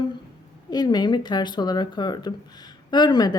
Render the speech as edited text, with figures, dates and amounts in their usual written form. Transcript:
İlmeğimi ters olarak ördüm. Örmeden